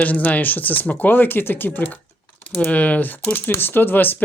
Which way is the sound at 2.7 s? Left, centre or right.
Left.